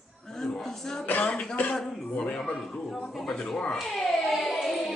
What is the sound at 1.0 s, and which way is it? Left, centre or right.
Speech, left.